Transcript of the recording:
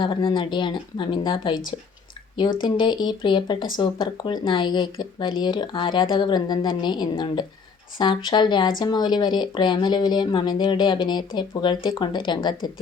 കവർന്ന നടിയാണ് മമിത ബൈജു. യൂത്തിന്റെ ഈ പ്രിയപ്പെട്ട സൂപ്പർ കൂൾ നായികയ്ക്ക് വലിയൊരു ആരാധകവൃന്ദം തന്നെ ഇന്നുണ്ട്. സാക്ഷാൽ രാജമൗലി വരെ പ്രേമലുവിലെ മമിതയുടെ അഭിനയത്തെ പുകഴ്ത്തിക്കൊണ്ട് രംഗത്തെത്തി.